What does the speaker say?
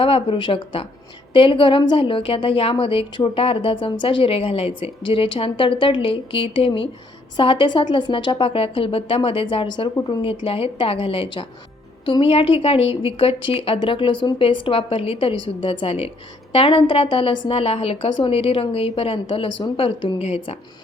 वापरू शकता. तेल गरम झालं की आता यामध्ये एक छोटा अर्धा चमचा जिरे घालायचे. जिरे छान तडतडले की इथे मी 6 ते 7 लसणाच्या पाकळ्या खलबत्त्यामध्ये जाडसर कुटून घेतल्या आहेत, त्या घालायच्या. तुम्ही या ठिकाणी विकतची अद्रक लसूण पेस्ट वापरली तरीसुद्धा चालेल. त्यानंतर आता लसणाला हलका सोनेरी रंग येईपर्यंत लसूण परतून घ्यायचा.